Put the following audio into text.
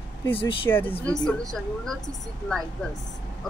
Please do share this video. Solution, you will notice it like this.